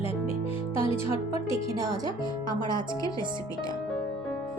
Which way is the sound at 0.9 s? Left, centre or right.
Centre.